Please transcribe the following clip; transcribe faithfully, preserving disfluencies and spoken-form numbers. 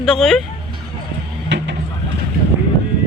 Ko eh.